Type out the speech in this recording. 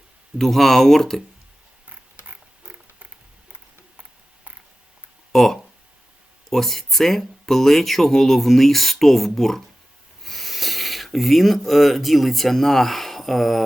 Дуга аорти. О, ось це плечоголовний стовбур. Він ділиться на